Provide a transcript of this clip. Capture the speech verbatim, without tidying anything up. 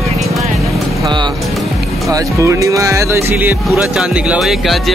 हाँ, आज पूर्णिमा है तो इसीलिए पूरा चांद निकला हुआ है। गाजिया।